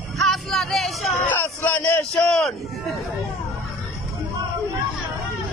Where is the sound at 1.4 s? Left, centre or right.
Left.